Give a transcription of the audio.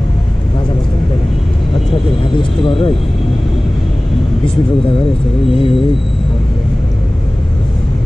राजा बस्थ्यो नि पहिला। अच्छा। यहाँ त यस्तो गरेर 20 मिटर उता गएर यस्तो गरेर यहीँ।